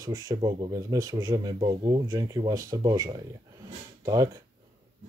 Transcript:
Służcie Bogu, więc my służymy Bogu dzięki łasce Bożej. Tak?